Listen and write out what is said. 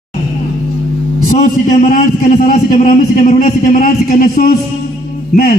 3 ሲደመር 1 ሲቀነስ 4 ሲደመር 5 ሲደመር 2 ሲደመር 1 ሲቀነስ 3 መልስ።